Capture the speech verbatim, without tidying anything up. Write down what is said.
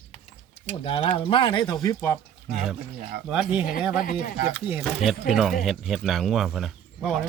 โอ้ดารามาไหนเถ่าพี่ปอบ นี่ครับ หวัดดีเห็นไหมหวัดดีเก็บที่เห็นไหม เห็ดพี่น้องเห็ดเห็ดหนางงัวพะนะ ว่า